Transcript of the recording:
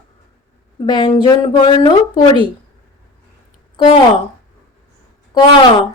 ব্যঞ্জনবর্ণ পড়ি। ক, ক।